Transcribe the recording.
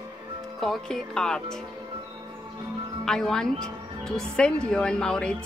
Coqui art. I want to send you and Maurizio.